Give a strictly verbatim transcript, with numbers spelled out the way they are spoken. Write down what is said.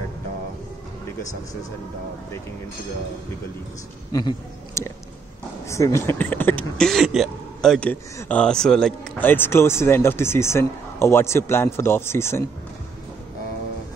At uh, bigger success and uh, breaking into the bigger leagues. Mm-hmm. Yeah. Similar. Okay. Yeah. Okay. Uh, so like it's close to the end of the season. Uh, what's your plan for the off season? Uh,